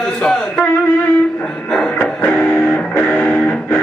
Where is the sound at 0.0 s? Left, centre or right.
Centre.